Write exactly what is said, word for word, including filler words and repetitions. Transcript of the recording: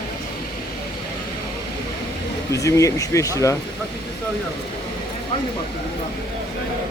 Üzüm yetmiş beş lira.